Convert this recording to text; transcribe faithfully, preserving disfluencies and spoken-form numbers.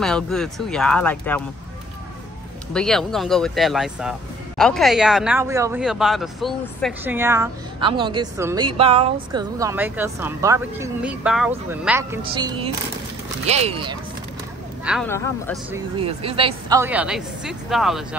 Smell good too, y'all. I like that one. But yeah, we're gonna go with that Lysol. Okay, y'all, now we over here by the food section, y'all. I'm gonna get some meatballs because we're gonna make us some barbecue meatballs with mac and cheese. Yes. I don't know how much these is. Is they, oh yeah, they six dollars, y'all.